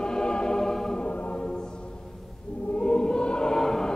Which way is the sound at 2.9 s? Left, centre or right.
Left.